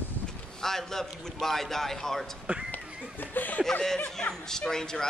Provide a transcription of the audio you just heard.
I love you with my thy heart. And as you, stranger, I